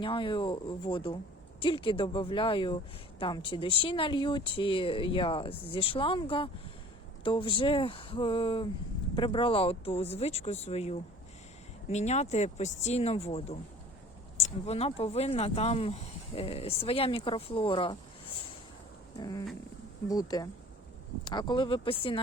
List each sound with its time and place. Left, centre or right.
0.0 s speech: left
19.2 s speech: centre